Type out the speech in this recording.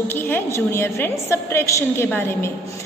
कि है junior friend subtraction के बारे में।